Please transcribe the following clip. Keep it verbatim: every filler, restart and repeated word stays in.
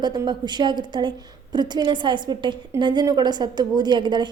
ತುಂಬ ಖುಷಿಯಾಗಿರ್ತಾಳೆ. ಪೃಥ್ವಿನ ಸಾಯಿಸ್ಬಿಟ್ಟೆ, ನಂದಿನಿ ಕೂಡ ಸತ್ತು ಬೂದಿಯಾಗಿದ್ದಾಳೆ.